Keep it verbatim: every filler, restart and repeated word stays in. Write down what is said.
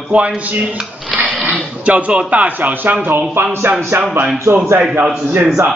关系叫做大小相同，方向相反，作用在一条直线上。